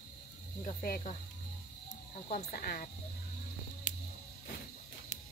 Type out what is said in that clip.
กินกาแฟก่อน ทำความสะอาด